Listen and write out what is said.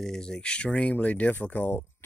It is extremely difficult.